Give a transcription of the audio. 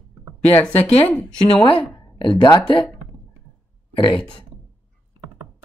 per second. شنو هو ال data rate؟